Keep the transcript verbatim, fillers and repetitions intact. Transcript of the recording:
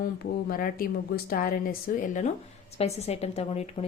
ಸೋಂಪು, ಮರಾಠಿ ಮೊಗ್ಗು, ಸ್ಟಾರ್ ಅನೀಸು ಎಲ್ಲನೂ ಸ್ಪೈಸಸ್ ಐಟಮ್ ತಗೊಂಡು ಇಟ್ಕೊಂಡಿದ್ದೀನಿ.